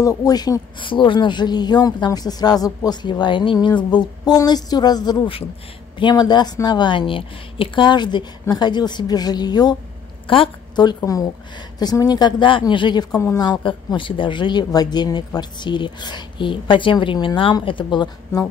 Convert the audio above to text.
Было очень сложно с жильем, потому что сразу после войны Минск был полностью разрушен, прямо до основания. И каждый находил себе жилье как только мог. То есть мы никогда не жили в коммуналках, мы всегда жили в отдельной квартире. И по тем временам это было, ну,